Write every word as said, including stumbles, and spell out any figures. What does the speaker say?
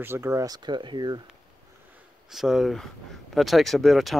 There's the grass cut here. So that takes a bit of time.